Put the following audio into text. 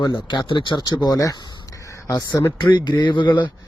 Catholic church പോലെ cemetery ഗ്രേവുകൾ.